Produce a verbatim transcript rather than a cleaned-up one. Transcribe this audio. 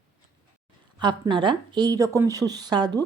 আপনারা এই রকম সুস্বাদু।